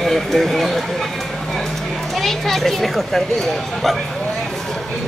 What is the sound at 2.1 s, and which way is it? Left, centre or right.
Speech, centre.